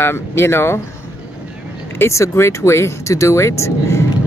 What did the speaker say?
You know, it's a great way to do it.